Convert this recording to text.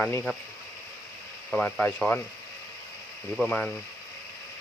ณนี้ครับ ประมาณปลายช้อน หรือประมาณ